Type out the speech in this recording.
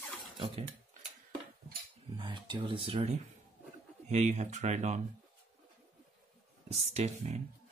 Okay, my table is ready. Here you have to write down statement.